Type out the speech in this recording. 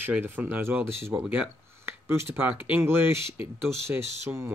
Show you the front there as well. This is what we get. Booster Pack English. It does say somewhere.